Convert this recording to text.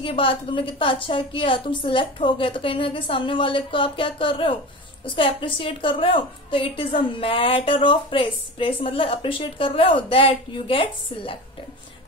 की बात है, तुमने कितना अच्छा किया, तुम सिलेक्ट हो गए, तो कहीं ना कहीं सामने वाले को आप क्या कर रहे हो, उसको अप्रिशिएट कर रहे हो। तो it is a matter of praise, praise मतलब अप्रिशिएट कर रहे हो, that you get selected.